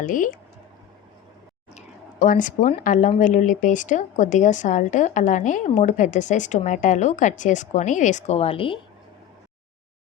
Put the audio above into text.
1 spoon అల్లం వెల్లుల్లి paste, కొద్దిగా సాల్ట్, అలానే 3 పెద్ద సైజ్ టొమాటాలు కట్ చేసుకొని వేసుకోవాలి.